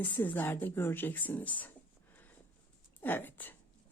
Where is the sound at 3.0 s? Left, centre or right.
Left.